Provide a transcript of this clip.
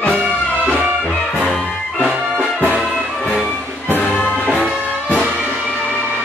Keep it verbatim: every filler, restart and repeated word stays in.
(no speech)